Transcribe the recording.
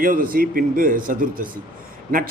திரையோதசி, பின்பு சதுர்த்தசி.